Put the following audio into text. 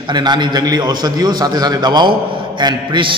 અને નાની જંગલી ઔષધિઓ, સાથે સાથે દવાઓ, એન્ડ.